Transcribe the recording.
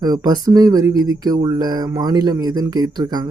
பசுமை வரி விதிக்க உள்ள மாநிலம் எதுன்னு கேட்டிருக்காங்க.